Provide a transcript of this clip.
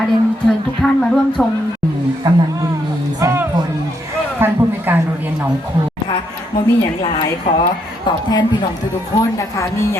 เรียนเชิญทุกท่านมาร่วมชม กำนันบุญมีแสนพล ท่านผู้อำนวยการโรงเรียนหนองโคนะคะบ่มีอย่างหลายขอตอบแทนพี่น้องทุกๆคนนะคะมี